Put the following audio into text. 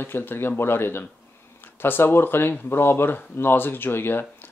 Keltirgan bo'lar edim. Tasavvur qiling, biror bir nozik joyga.